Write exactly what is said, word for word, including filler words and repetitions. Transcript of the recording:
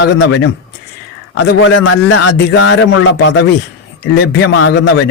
ആകുന്നവനും അതുപോലെ നല്ല അധികാരമുള്ള പദവി ലഭ്യമാകുന്നവനും.